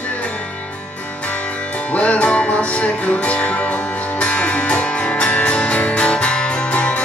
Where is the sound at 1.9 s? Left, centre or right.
Left.